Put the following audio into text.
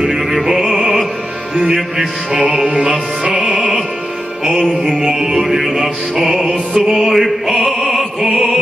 Рыбак не пришел назад, он в море нашел свой покой.